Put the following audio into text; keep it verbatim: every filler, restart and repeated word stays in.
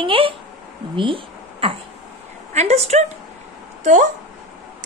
We I. Understood? तो।